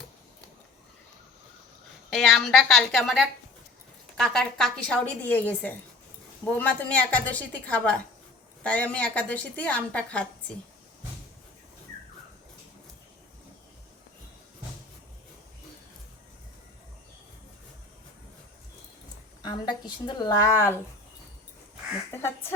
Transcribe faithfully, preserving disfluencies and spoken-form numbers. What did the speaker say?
এই আমটা কালকে আমার এক কাকার কাকি শাউরি দিয়ে গেছে, বৌমা তুমি একাদশীতে খাবা, তাই আমি একাদশীতে আমটা খাচ্ছি। আমটা কি সুন্দর লাল, দেখতে পাচ্ছ?